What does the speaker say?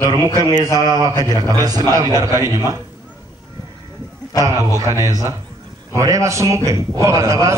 Dore umukwe mwiza w'Akagera kabasa. Imana igaruka inyuma. Tambuka neza. Mureba se umukwe uko batabaza.